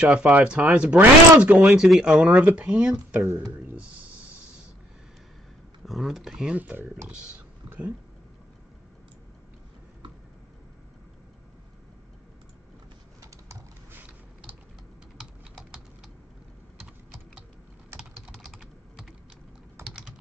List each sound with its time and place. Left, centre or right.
0.0 s speech: centre
1.8 s speech: centre
5.9 s speech: centre
6.5 s speech: right
18.3 s typing: centre